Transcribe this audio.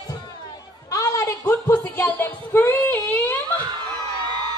All of the good pussy girl them scream.